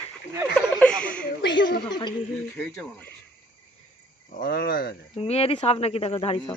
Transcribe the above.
খেয়েছে মনে হচ্ছে। মেয়েরই সব নাকি দেখো ধাড়ি সব।